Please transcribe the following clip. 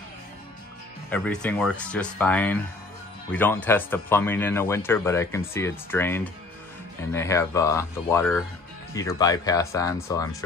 Everything works just fine. We don't test the plumbing in the winter, but I can see it's drained, and they have the water heater bypass on, so I'm sure.